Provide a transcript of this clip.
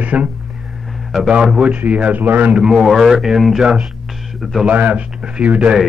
About which he has learned more in just the last few days.